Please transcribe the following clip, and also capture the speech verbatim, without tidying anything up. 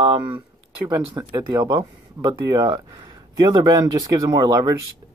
Um, two bends at the elbow, but the, uh, the other bend just gives it more leverage.